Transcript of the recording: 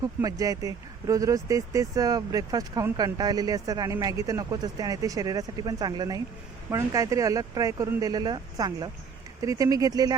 खूप मज्जा येते. रोज रोज तेच तेच ब्रेकफास्ट खाऊन कंटाळलेले असतात आणि मॅगी तर नकोच असते आणि ते शरीरासाठी पण चांगलं नाही, म्हणून काहीतरी अलग ट्राय करून दिलेलं चांगलं. तर इथे मी घेतलेलं.